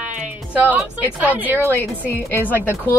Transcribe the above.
So it's called Zero Latency. It is like the coolest.